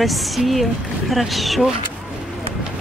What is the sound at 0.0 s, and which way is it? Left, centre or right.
Speech, centre.